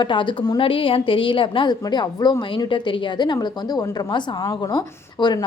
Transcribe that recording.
But அதுக்கு முன்னாடியே ஏன் தெரியல அப்படின்னா, அதுக்கு முன்னாடி அவ்வளோ மைன்யூட்டாக தெரியாது. நம்மளுக்கு வந்து 1.5 மாதம் ஆகணும். ஒரு.